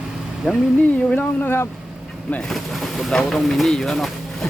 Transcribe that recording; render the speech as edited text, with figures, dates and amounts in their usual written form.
ยังมีหนี้อยู่พี่น้องนะครับ แหม่คนเราก็ต้องมีหนี้อยู่แล้วเนาะ